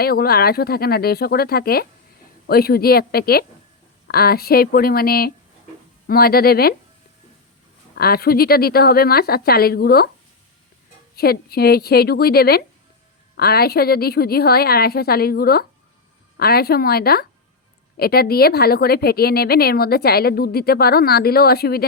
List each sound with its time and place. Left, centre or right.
0.0 s a woman's voice: left
7.9 s speech: left
11.1 s a woman's voice: left